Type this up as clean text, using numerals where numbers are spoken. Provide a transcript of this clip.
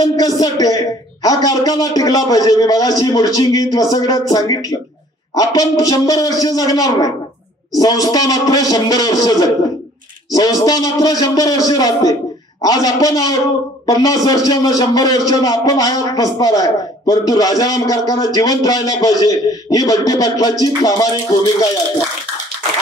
कशासाठी हा कारखाना टिकला पाहिजे. मी मगाशी मुडशिंगीत वसगड्यात सांगितलं, आपण 100 वर्ष जगणार नाही, संस्था मात्र 100 वर्ष जगते, संस्था मात्र 100 वर्ष राहते. आज आपण आहोत 50 वर्षांना 100 वर्षांना आपण हयात नसणार आहे, परंतु राजाराम कारखाना जिवंत राहिला पाहिजे ही बंटी पाटलाची प्रामाणिक भूमिका आहे.